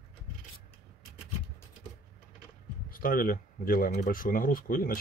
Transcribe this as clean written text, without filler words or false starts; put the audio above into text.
Вставили, делаем небольшую нагрузку и начинаем.